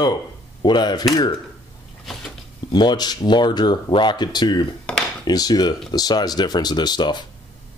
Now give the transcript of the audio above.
What I have here, much larger rocket tube. You can see the size difference of this stuff.